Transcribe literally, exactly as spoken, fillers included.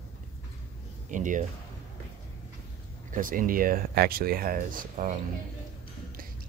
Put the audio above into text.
India. Because India actually has um,